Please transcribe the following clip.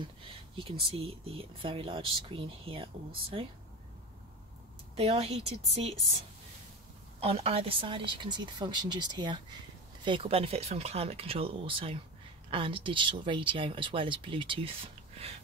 You can see the very large screen here also. They are heated seats on either side, as you can see the function just here. The vehicle benefits from climate control also, and digital radio as well as Bluetooth.